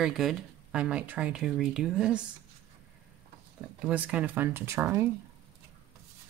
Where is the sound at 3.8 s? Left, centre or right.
Centre.